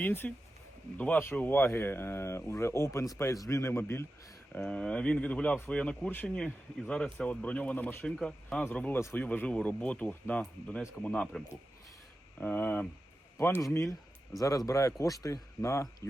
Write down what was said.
Українці, до вашої уваги уже Open Space Змінний мобіль. Він відгуляв своє на Курщині, і зараз ця от броньована машинка зробила свою важливу роботу на Донецькому напрямку. Пан Жміль зараз збирає кошти на